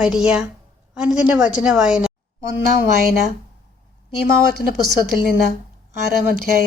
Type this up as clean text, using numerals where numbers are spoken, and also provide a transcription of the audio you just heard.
Maria. അനുദിന വചന വായന. ഒന്നാം വായന നിയമാവർത്തന പുസ്തകത്തിൽ നിന്ന് 6-ാം അധ്യായം.